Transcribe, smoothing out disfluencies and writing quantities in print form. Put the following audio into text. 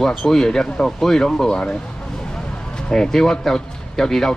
啊，几个念倒，几个拢无啊呢。嘿，这我调伫楼。